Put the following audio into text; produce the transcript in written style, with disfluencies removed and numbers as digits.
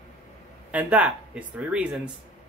And that is 3 reasons.